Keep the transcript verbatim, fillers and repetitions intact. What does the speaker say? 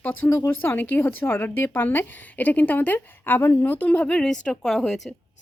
পছন্দ করছে, অনেকেই হচ্ছে অর্ডার দিয়ে পান নাই। এটা কিন্তু আমাদের আবার নতুনভাবে রিস্টক করা হয়েছে।